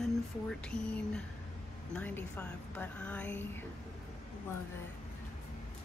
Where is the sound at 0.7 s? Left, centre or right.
Centre.